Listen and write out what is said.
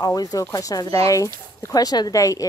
Always do a question of the day. The question of the day